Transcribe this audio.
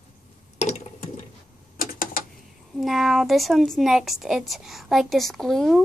Now this one's next. It's like this glue.